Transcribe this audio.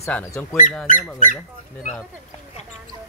Sản ở trong quê ra nhé mọi người nhé. Nên là.